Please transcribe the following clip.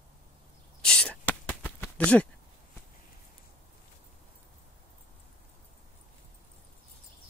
Иди сюда. Держи.